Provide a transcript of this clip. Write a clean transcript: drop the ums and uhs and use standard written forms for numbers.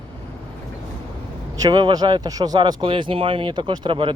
Чи ви вважаєте, що зараз, коли я знімаю, мені також треба